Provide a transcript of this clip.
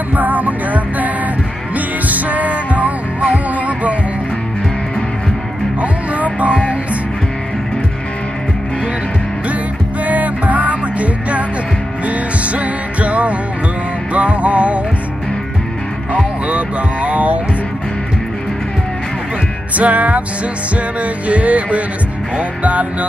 Mama got that me sing on her bones, on her bones. Yeah, big bad mama got that me sing on her bones, on her bones. Time since yeah, with it's all about another.